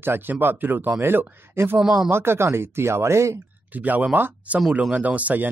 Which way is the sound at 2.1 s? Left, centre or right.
Right.